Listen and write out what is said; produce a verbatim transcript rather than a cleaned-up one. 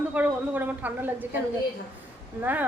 বন্ধ করো, বন্ধ করো, আমার ঠান্ডা লাগছে কেন? না।